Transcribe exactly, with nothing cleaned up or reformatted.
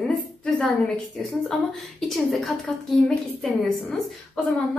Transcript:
Düzenlemek istiyorsunuz ama içinize kat kat giyinmek istemiyorsunuz. O zaman